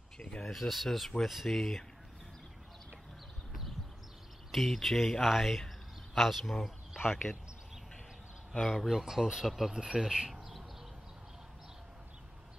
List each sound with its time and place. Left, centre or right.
0.2 s speech: left
0.5 s speech: centre
4.5 s speech: centre
8.5 s speech: centre